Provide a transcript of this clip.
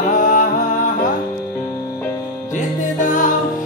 যেতে দাও।